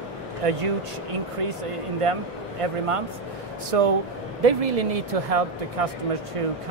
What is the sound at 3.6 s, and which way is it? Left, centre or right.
Speech, right.